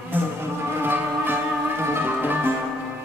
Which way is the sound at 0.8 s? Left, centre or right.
Right.